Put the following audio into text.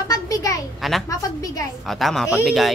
Mapagbigay. Ana? Mapagbigay. Oh, tama, mapagbigay.